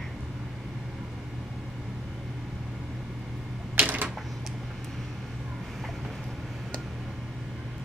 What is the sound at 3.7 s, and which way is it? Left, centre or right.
Typewriter, right.